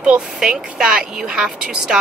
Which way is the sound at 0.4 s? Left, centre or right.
Centre.